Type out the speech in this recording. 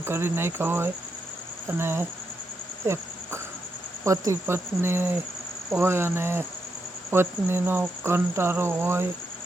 કરી નાખ્યા હોય અને એક પતિ પત્ની હોય અને પત્નીનો કંટાળો હોય.